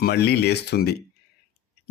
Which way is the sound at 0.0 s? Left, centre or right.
Left.